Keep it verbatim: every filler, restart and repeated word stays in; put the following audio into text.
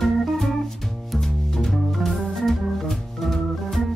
(no speech)